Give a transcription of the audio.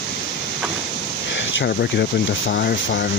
Try to break it up into 5, 5, and